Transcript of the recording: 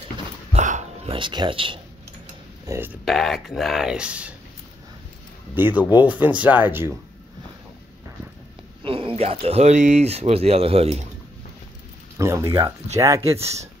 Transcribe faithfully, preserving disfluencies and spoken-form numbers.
Ah, nice catch. There's the back. Nice. Be the wolf inside you. Got the hoodies. Where's the other hoodie? And then we got the jackets.